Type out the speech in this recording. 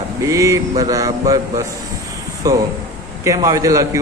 2 બરાબર 200. કેમ આવી રીતે લખ્યું?